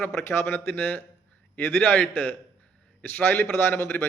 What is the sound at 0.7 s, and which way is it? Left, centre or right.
A man's voice, left.